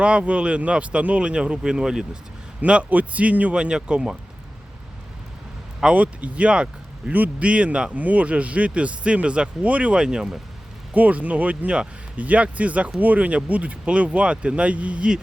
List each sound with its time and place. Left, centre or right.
0.0 s speech: right
2.6 s speech: right
3.5 s speech: centre
5.8 s speech: right
10.9 s speech: right